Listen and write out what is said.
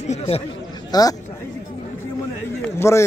ها؟ بري.